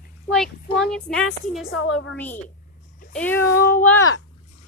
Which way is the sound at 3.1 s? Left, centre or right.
Centre.